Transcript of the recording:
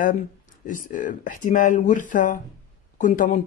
احتمال ورثة كنت.